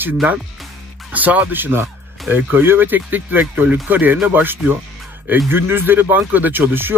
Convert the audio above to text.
İçinden sağ dışına kayıyor ve teknik direktörlük kariyerine başlıyor. Gündüzleri bankada çalışıyor.